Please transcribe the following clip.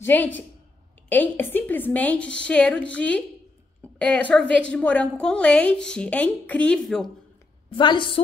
Gente, é simplesmente cheiro de sorvete de morango com leite. É incrível. Vale super.